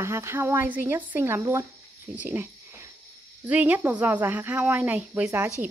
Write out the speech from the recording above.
Hạc Hawaii duy nhất xinh lắm luôn. Chị này. Duy nhất một giò giả hạc Hawaii này với giá chỉ.